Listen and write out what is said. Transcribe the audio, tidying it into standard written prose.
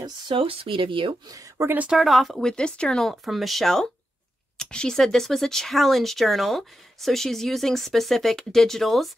It's so sweet of you. We're going to start off with this journal from Michelle. She said this was a challenge journal, so she's using specific digitals.